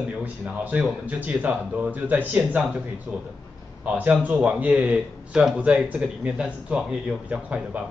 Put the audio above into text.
流行了哈，所以我们就介绍很多就在线上就可以做的，好像做网页虽然不在这个里面，但是做网页也有比较快的方。